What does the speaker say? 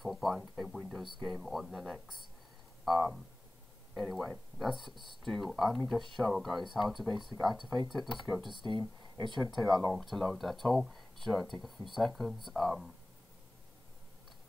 For buying a Windows game on Linux. Anyway, let's do. Let me just show you guys how to basically activate it. Just go to Steam. It shouldn't take that long to load at all. It should only take a few seconds.